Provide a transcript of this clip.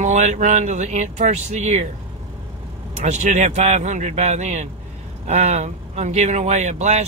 I'm gonna let it run to the first of the year. I should have 500 by then. I'm giving away a blast.